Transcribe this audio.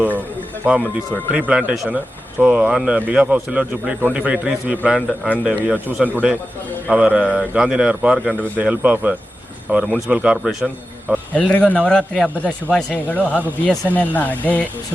Form this tree plantation. So on behalf of Silver Jubilee, 25 trees we planted and we have chosen today our Gandhinagar Park and with the help of our municipal corporation. ಎಲ್ರಿಗೂ ನವರಾತ್ರಿ ಹಬ್ಬದ ಶುಭಾಶಯಗಳು ಹಾಗೂ BSNLನ day.